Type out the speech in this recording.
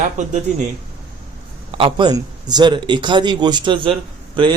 या पद्धतीने आपण जर एखादी गोष्ट जर प्रयत्न.